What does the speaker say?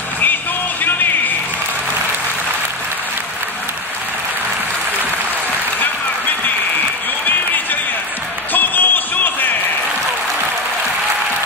伊藤大海。ナンバー20読売ジャイアンツ戸郷翔征。